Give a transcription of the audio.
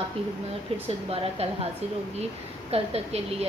आपकी खिदमत में फिर से दोबारा कल हाजिर होगी। कल तक के लिए।